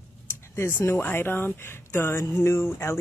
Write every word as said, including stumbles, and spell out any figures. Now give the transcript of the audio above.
This new item, the new L